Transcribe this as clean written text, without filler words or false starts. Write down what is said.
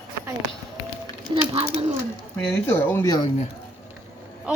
อะไร จะพาจะหล่น มีอันนี้สวยองค์เดียวเองเนี่ย